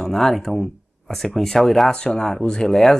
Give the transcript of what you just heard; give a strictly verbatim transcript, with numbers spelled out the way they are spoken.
Então a sequencial irá acionar os relés.